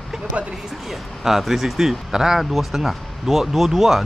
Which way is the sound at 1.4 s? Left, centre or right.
Centre.